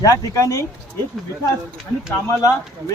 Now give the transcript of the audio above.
या ठिकाणी एक विकास आणि कामाला.